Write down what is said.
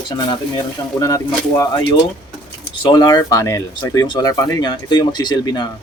Buksan na natin, meron siyang una nating makuha ay yung solar panel. So ito yung solar panel niya, ito yung magsisilbi na